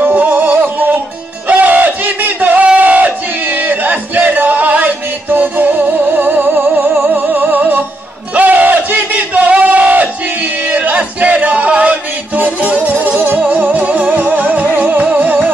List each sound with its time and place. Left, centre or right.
0.0 s music: right
1.5 s battle cry: right
6.7 s music: right
8.4 s crowd: right
10.7 s music: right